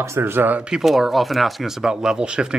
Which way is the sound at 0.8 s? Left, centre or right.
Centre.